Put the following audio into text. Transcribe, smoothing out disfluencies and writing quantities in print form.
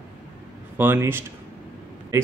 Furnished.